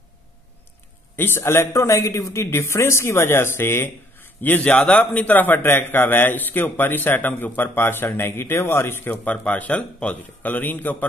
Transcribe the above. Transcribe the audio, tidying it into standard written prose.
इस electronegativity difference की वजह से ये ज्यादा अपनी तरफ अट्रैक्ट कर रहा है। इसके ऊपर, इस एटम के ऊपर पार्शियल नेगेटिव और इसके ऊपर partial positive, chlorine के ऊपर।